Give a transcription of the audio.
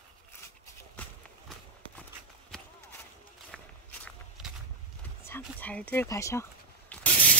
참 잘들 가셔.